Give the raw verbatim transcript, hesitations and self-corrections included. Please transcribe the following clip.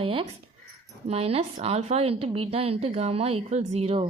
X minus alpha into beta into gamma equal zero.